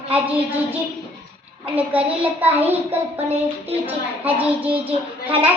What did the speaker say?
हाजी जी जी. आणि करील काही कल्पना युक्तीची, हाजी जी जी. खाना.